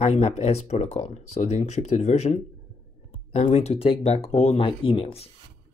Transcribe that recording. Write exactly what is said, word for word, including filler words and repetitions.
I M A P S protocol. So the encrypted version. I'm going to take back all my emails.